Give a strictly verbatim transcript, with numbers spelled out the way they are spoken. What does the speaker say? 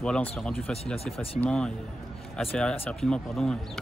Voilà, on se l'a rendu facile assez facilement et assez, assez rapidement, pardon. Et